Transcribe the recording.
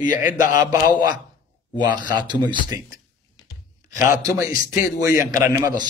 Iyo cidda aabbaha u ah waa Khaatumo State. Khaatumo State weeyaan qarannimada.